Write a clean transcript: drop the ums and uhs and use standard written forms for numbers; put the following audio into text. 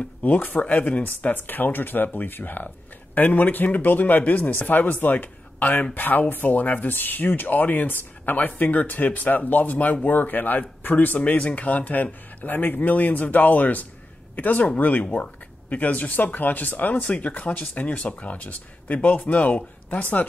Look for evidence that's counter to that belief you have. And when it came to building my business, if I was like, I am powerful and I have this huge audience at my fingertips that loves my work and I produce amazing content and I make millions of dollars, it doesn't really work because your subconscious, honestly, your conscious and your subconscious, they both know that's not